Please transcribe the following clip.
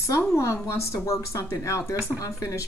Someone wants to work something out. There's some unfinished